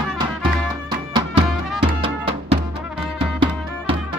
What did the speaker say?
(no speech)